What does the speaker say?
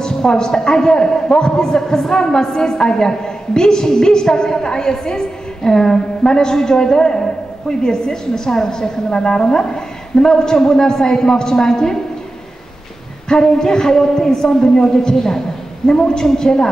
Qolishdi. Agar vaqtingizni qizg'anmasangiz, agar 5 daqiqa ayasangiz, mana shu joyda qo'yib bersangiz shuni Sharif shayx nimalarini. Nima uchun bu narsani aytmoqchimanki, qarangki, hayotda inson dunyoga keladi. Nima uchun keladi?